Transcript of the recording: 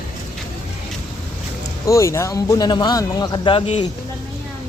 Uy, naambo na naman mga kadagi. Ulan na yan.